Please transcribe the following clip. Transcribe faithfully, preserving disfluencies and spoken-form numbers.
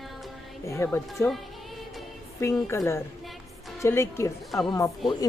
यह है बच्चों पिंक कलर। चलिए किड्स, अब हम आपको।